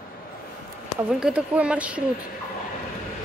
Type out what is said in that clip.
А вон такой маршрут.